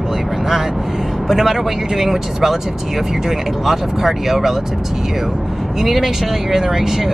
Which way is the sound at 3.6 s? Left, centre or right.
Centre.